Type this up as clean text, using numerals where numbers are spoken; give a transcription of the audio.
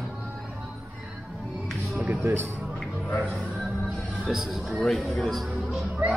Look at this. This is great. Look at this.